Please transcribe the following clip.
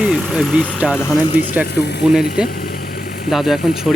বীজটা, ধানের বীজটা একটু বুনে দিতে। দাদু এখন ছড়িয়ে।